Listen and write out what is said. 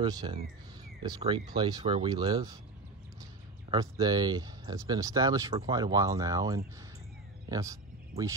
And this great place where we live. Earth Day has been established for quite a while now, and yes, we